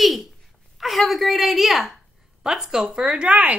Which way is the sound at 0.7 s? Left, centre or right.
Centre.